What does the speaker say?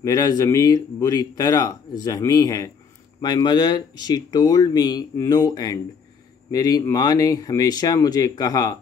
मेरा ज़मीर बुरी तरह ज़ख्मी है। My mother, she told me no end. मेरी माँ ने हमेशा मुझे कहा।